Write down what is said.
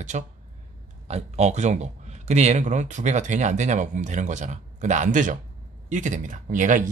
그쵸? 아니, 그 정도. 근데 얘는 그럼 두 배가 되냐 안 되냐만 보면 되는 거잖아. 근데 안 되죠. 이렇게 됩니다. 그럼 얘가.